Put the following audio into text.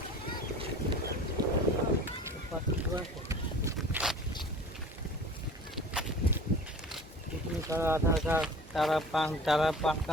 Picnic, Aadhaar card, તારા પાન.